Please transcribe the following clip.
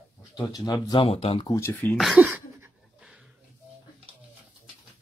Što će nabit zamotan kuće fino.